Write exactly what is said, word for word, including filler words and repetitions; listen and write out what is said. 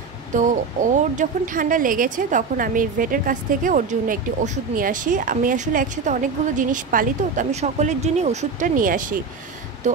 তো ওর যখন ঠান্ডা লেগেছে তখন আমি ভেটের কাছ থেকে ওর জন্য একটি ওষুধ নিয়ে আসি। আমি আসলে একসাথে অনেকগুলো জিনিস পালি, তো তো আমি সকলের জন্যই ওষুধটা নিয়ে আসি। তো।